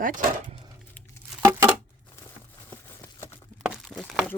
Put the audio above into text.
Розкажу.